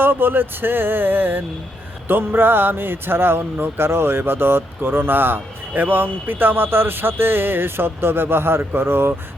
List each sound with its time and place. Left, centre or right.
0.0 s speech: right